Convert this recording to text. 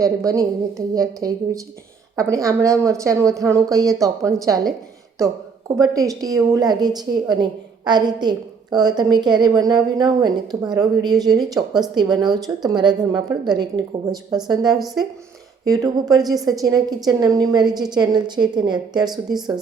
અત્યારે બની અને તૈયાર થઈ ગયું છે. આપણે આમળા મરચાંનું અથાણું કહીએ તો પણ ચાલે. તો ખૂબ જ ટેસ્ટી એવું લાગે છે અને આ રીતે તમે ક્યારેય બનાવ્યું ના હોય ને તો મારો વિડીયો જોઈને ચોક્કસથી બનાવજો. તમારા ઘરમાં પણ દરેકને ખૂબ જ પસંદ આવશે. યુટ્યુબ ઉપર જે સચિના કિચન નામની મારી જે ચેનલ છે તેને અત્યાર સુધી